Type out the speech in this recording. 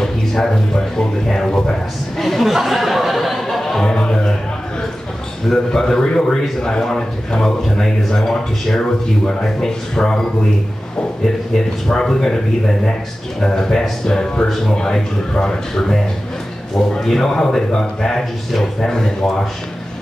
He's having, but pulled the can of whoop ass. And but the real reason I wanted to come out tonight is I want to share with you what I think is probably, it's probably going to be the next best personal hygiene product for men. Well, you know how they've got Vagisil Feminine Wash.